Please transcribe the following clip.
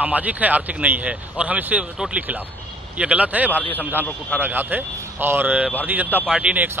सामाजिक है, आर्थिक नहीं है और हम इससे टोटली खिलाफ हैं। ये गलत है, भारतीय संविधान पर कुठाराघात है और भारतीय जनता पार्टी ने एक।